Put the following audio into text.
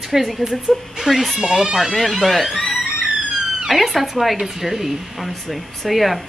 It's crazy because it's a pretty small apartment, but I guess that's why it gets dirty, honestly. So yeah.